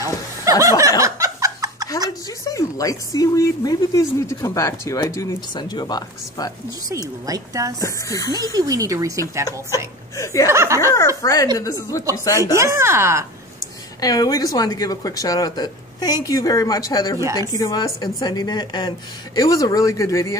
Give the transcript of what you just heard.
On file. Heather, did you say you like seaweed? Maybe these need to come back to you. I do need to send you a box, but... Did you say you liked us? Because maybe we need to rethink that whole thing. Yeah, if you're our friend and this is what you send us. Yeah. Anyway, we just wanted to give a quick shout out that thank you very much, Heather, for thinking of us and sending it. And it was a really good video.